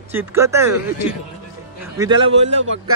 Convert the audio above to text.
चिटकत आहे. मी त्याला बोललो पक्का.